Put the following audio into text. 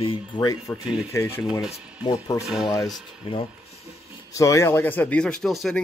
Be great for communication when it's more personalized, you know. So yeah, like I said, these are still sitting.